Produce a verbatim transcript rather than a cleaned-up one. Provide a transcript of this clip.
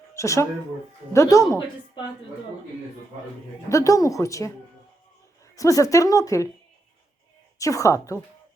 Що що? Додому? Хоче спати вдома. Додому хоче? В смысле, в Тернопіль? Чи в хату?